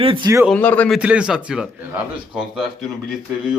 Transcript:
Üretiyor, onlar da metilen satıyorlar. E kardeş, kontraksiyonun 1 litreliği.